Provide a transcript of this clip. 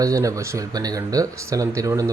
പശു വിൽപ്പനയ്ക്കുണ്ട്. സ്ഥലം.